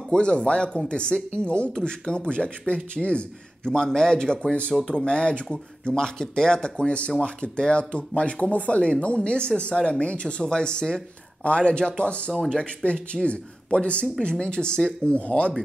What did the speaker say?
Coisa vai acontecer em outros campos de expertise, de uma médica conhecer outro médico, de uma arquiteta conhecer um arquiteto, mas como eu falei, não necessariamente isso vai ser a área de atuação, de expertise. Pode simplesmente ser um hobby.